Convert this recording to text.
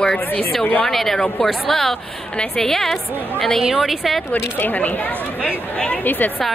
You still want it, it'll pour slow. And I say yes. And then you know what he said? What did he say, honey? He said, sorry.